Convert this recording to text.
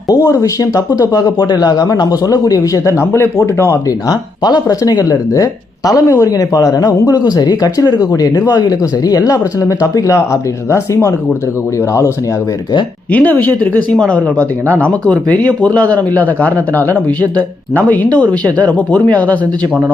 ஒவ்வொரு விஷயம் தப்பு தப்பாக போட்டு இல்லாம நம்ம சொல்லக்கூடிய விஷயத்தை நம்மளே போட்டுட்டோம் அப்படின்னா பல பிரச்சனைகள்ல இருந்து தலைமை ஒருங்கிணைப்பாளர் என உங்களுக்கும் சரி, கட்சியில் இருக்கக்கூடிய நிர்வாகிகளுக்கும் சரி, எல்லா பிரச்சனையுமே தப்பிக்கலாம் அப்படின்றதான் சீமானுக்கு கொடுத்திருக்கக்கூடிய ஒரு ஆலோசனையாகவே இருக்கு. இந்த விஷயத்திற்கு சீமான் அவர்கள் பாத்தீங்கன்னா, நமக்கு ஒரு பெரிய பொருளாதாரம் இல்லாத காரணத்தினால நம்ம இந்த ஒரு விஷயத்தை ரொம்ப பொறுமையாக தான் சிந்திச்சு பண்ணணும்.